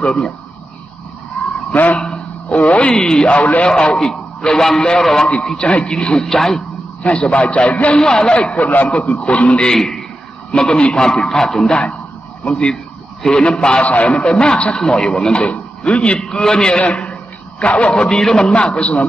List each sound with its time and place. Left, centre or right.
0.0 s a man's voice: centre
2.0 s a sound: centre
2.9 s a man's voice: centre
3.3 s a man's voice: left
3.6 s a man's voice: centre
7.2 s a man's voice: left
8.4 s a man's voice: left
8.6 s a man's voice: left
8.9 s a man's voice: left
12.6 s a sound: centre
13.5 s a man's voice: centre
18.5 s a man's voice: left